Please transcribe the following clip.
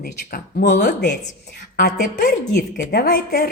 Молодець. А тепер, дітки, давайте.